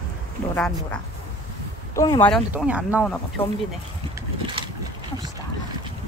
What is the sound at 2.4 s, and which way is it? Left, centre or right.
Speech, centre.